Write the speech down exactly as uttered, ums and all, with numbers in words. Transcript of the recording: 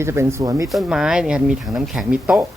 จะเป็นสวนมีต้นไม้เนี่ยมีถังน้ำแข็งมีโต๊ะ